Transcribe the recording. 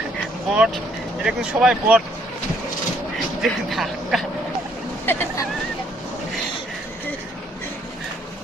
বট, এটা কিন্তু সবাই বট। যে ধাক্কা।